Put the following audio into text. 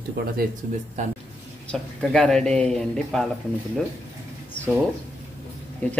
కూడా చేసి చూపిస్తాను. చక్కగా రెడీ అయ్యండి పాల పునుకులు. సో.